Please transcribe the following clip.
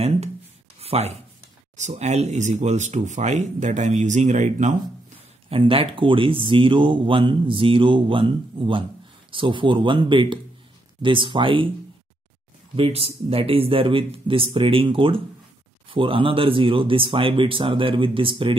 Length 5. So L is equals to 5 that I am using right now, and that code is 01011. So for 1 bit, this 5 bits that is there with this spreading code. For another 0, this 5 bits are there with this spreading.